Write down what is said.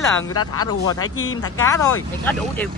Là người ta thả rùa, thả chim, thả cá thôi. Thì có đủ điều.